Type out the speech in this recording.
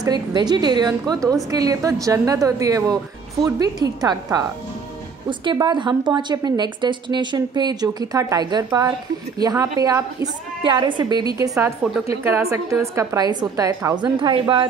एक वेजिटेरियन को तो उसके लिए तो जन्नत होती है वो। फूड भी ठीक ठाक था। उसके बाद हम पहुंचे अपने नेक्स्ट डेस्टिनेशन पे, जो कि था टाइगर पार्क। यहाँ पे आप इस प्यारे से बेबी के साथ फ़ोटो क्लिक करा सकते हो। इसका प्राइस होता है 1000 थाई बात।